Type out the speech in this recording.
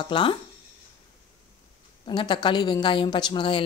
பார்க்கலாம். பாருங்க, தக்காளி, வெங்காயம், பச்சை மிளகாய்.